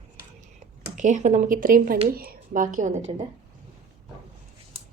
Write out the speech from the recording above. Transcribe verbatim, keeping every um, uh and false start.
Okay, അപ്പോൾ നമുക്ക് ഇത്രയും പഞ്ഞി ബാക്കി വന്നിട്ടുണ്ട്.